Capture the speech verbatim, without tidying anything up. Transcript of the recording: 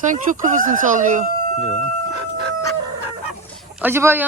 Sanki çok kafasını sallıyor. Yok. Acaba.